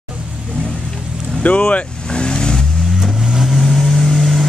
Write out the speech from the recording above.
Do it.